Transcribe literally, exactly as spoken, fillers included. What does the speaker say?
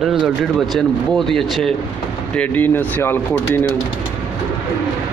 Resulted बच्चे न, बहुत ही अच्छे टेडी न, सियालकोटी न।